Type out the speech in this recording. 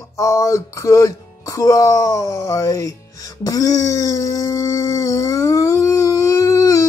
I could cry. Boo.